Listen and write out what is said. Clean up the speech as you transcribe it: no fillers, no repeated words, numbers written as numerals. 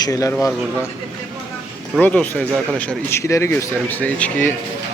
Şeyler var burada. Rodos'tayız arkadaşlar. İçkileri göstereyim size. İçkiyi.